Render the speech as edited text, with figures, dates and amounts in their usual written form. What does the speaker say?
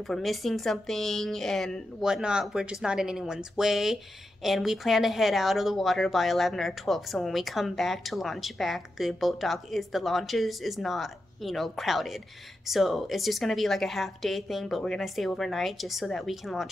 If we're missing something and whatnot, we're just not in anyone's way. And we plan to head out of the water by 11 or 12. So when we come back to launch back, the boat dock is, the launches is not, you know, crowded. So it's just going to be like a half day thing, but we're going to stay overnight just so that we can launch.